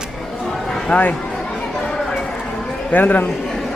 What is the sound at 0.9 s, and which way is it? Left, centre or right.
Speech, centre.